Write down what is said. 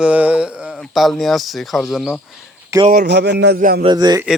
তাল নিয়ে আসছি খাওয়ার জন্য। কেউ আবার ভাবেন না যে আমরা যে।